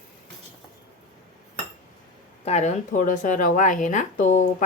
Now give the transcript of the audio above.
कारण थोडंसं रवा आहे ना तो.